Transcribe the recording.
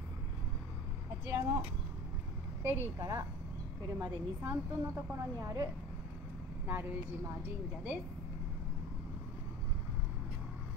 あちらのフェリーから車で2、3分のところにある奈留島神社です。